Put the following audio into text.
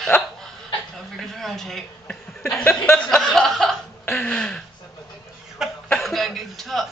Don't forget to rotate. I'm gonna get the top.